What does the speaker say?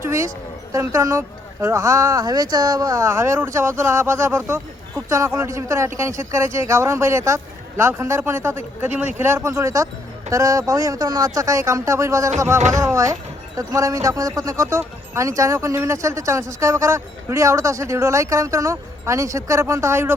24. तर मित्रांनो, हा हवे रोडच्या बाजूला हा बाजार भरतो. खूप चांगल्या क्वालिटीचे मित्रांनो या ठिकाणी शेतकऱ्याचे गावरान बैल येतात, लाल खंदार पण येतात, कधी मध्ये खिलार पण जोड येतात. तर पाहूया मित्रांनो, आजचा काय कामठा बैल बाजाराचा बाजारभाव आहे, तर तुम्हाला मी दाखवण्याचा प्रयत्न करतो. आणि चॅनल कोण नवीन असेल तर चॅनल सबस्क्राईब करा, व्हिडिओ आवडत असेल तर व्हिडिओ लाईक करा मित्रांनो, आणि शेतकऱ्यापर्यंत हा व्हिडिओ.